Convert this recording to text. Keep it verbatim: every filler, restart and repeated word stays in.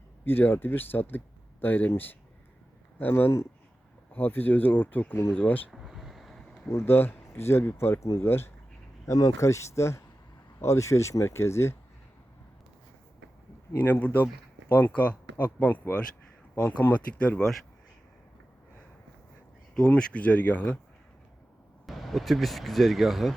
bir artı bir satlık dairemiz. Hemen Hafize Özel Ortaokulumuz var. Burada güzel bir parkımız var. Hemen karşıda alışveriş merkezi. Yine burada banka, Akbank var. Bankamatikler var. Dolmuş güzergahı. Otobüs güzergahı.